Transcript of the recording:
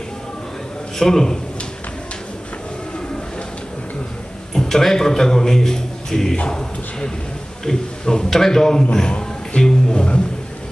Sono i tre protagonisti, sono tre donne e un uomo.